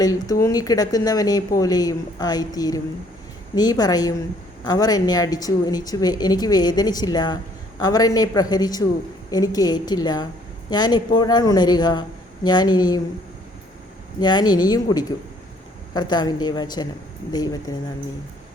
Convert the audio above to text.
തൂങ്ങിക്കിടക്കുന്നവനെ പോലെയും ആയിത്തീരും. നീ പറയും, അവർ എന്നെ അടിച്ചു, എനിക്ക് വേദനിച്ചില്ല. അവർ എന്നെ പ്രഹരിച്ചു, എനിക്ക് ഏറ്റില്ല. ഞാൻ എപ്പോഴാണ് ഉണരുക? ഞാൻ ഇനിയും കുടിക്കും. കർത്താവിന്റെ വചനം. ദൈവത്തിന് നന്ദി.